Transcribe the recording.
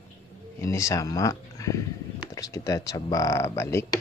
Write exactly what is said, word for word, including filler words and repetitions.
Ini sama. Terus kita coba balik.